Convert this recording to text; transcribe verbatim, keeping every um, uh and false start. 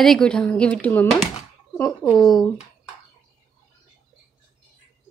Very good. हाँ, give it to mama. O O.